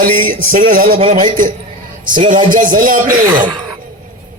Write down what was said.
झाली, सगळं झालं, मला माहिती आहे. सगळं राज्यात झालं आपल्या.